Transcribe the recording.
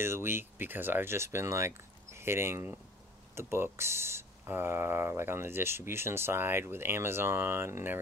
Of the week because I've just been like hitting the books, like on the distribution side with Amazon and